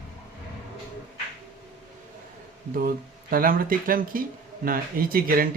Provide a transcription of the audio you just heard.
তো তাহলে আমরা দেখলাম কি না, এই যে গ্যারান্টি।